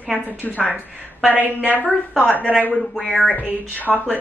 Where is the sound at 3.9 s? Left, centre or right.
Centre.